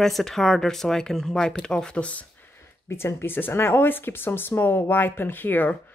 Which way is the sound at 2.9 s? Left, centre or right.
Left.